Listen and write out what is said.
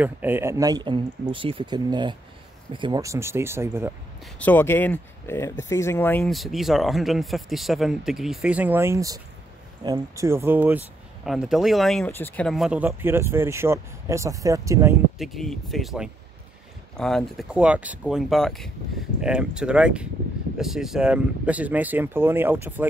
At night, and we'll see if we can work some stateside with it. So again, the phasing lines, these are 157 degree phasing lines, two of those, and the delay line, which is kind of muddled up here, it's very short, it's a 39 degree phase line. And the coax going back to the rig, this is Messi and Paoloni Ultraflex.